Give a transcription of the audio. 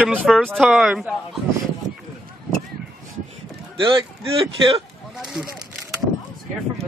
Kim's first time. Do it, Kim. Scared from.